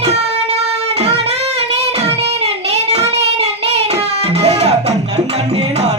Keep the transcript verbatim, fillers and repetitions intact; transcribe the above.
நானா நானே நானே நன்னே நானே நன்னே நானா. தன்னே.